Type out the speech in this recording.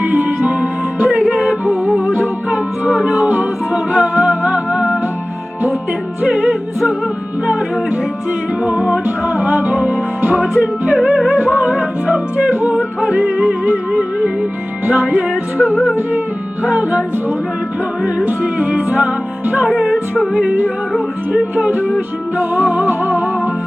내게 부족함 전혀 없어라. 못된 짐승 나를 해치 못하고 거친 깨보라 삼지 못하리. 나의 주님 강한 손을 펼치사 나를 주야로 지켜주신다.